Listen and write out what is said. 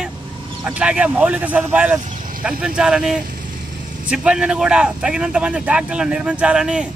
అట్లాగే మౌలిక సదుపాయాలు కల్పించాలని, సిబ్బందిని కూడా తగినంత మంది డాక్టర్లను నిర్మించాలని.